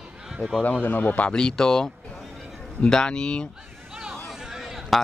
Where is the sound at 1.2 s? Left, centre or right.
Centre.